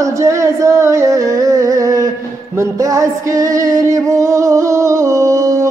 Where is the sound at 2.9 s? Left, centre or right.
Right.